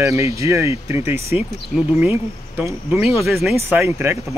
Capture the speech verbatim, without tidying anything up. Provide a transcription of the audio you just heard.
É meio-dia e trinta e cinco no domingo. Então, domingo às vezes nem sai entrega, tá bom?